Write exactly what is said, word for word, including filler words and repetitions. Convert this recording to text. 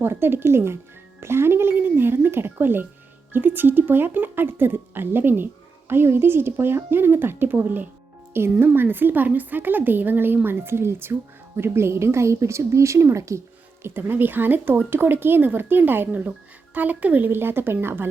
പുറത്തെടുക്കില്ലേ ഞാൻ? പ്ലാനുകളിങ്ങനെ നിരന്ന് കിടക്കുമല്ലേ. ഇത് ചീറ്റിപ്പോയാൽ പിന്നെ അടുത്തത്, അല്ല പിന്നെ അയ്യോ ഇത് ചീറ്റിപ്പോയാൽ ഞാനങ്ങ് തട്ടിപ്പോവില്ലേ എന്നും മനസ്സിൽ പറഞ്ഞു സകല ദൈവങ്ങളെയും മനസ്സിൽ വിളിച്ചു. ഒരു ബ്ലേഡും കയ്യിൽ പിടിച്ചു ഭീഷണി മുടക്കി. ഇത്തവണ വിഹാന് തോറ്റുകൊടുക്കുകയേ നിവൃത്തിയുണ്ടായിരുന്നുള്ളൂ. തലക്ക് വെളിവില്ലാത്ത പെണ്ണ.